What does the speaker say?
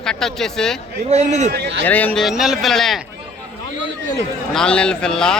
కట్ట వచ్చేసి 28. 28. ఎన్ని నెలల పిల్లలే? 4 నెలల పిల్ల.